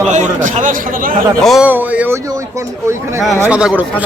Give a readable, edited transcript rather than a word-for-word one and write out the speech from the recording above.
ও, ওই যে ওইখানে সাদা গরু।